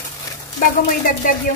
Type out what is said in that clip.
Bago mo idagdag yung